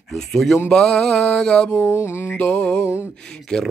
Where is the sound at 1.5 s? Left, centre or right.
Centre.